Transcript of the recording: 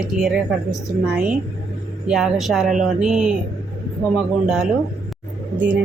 క్లియర్గా కనిపిస్తున్నాయి. యాగశాలలోని హోమగుండాలు. దీనిని.